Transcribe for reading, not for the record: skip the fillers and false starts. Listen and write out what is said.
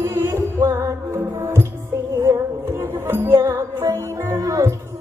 หวาน เสียง อยากไปนั่ง